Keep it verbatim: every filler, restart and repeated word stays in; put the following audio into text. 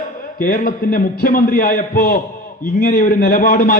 കേരളത്തിന്റെ മുഖ്യമന്ത്രിയായപ്പോ ഇങ്ങനെ ഒരു നിലപാട്.